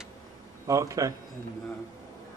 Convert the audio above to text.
Okay. And